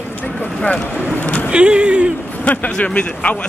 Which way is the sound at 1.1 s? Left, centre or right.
Left.